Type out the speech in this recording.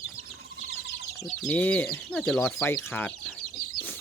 ชุดนี้น่าจะหลอดไฟขาด